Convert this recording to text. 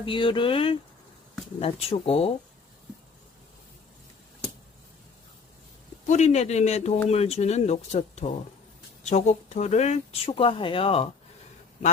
비율을 낮추고 뿌리 내림에 도움을 주는 녹소토, 저곡토를 추가하여.